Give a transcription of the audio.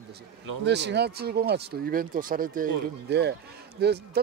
です。で、4月5月とイベントされているんで、だ。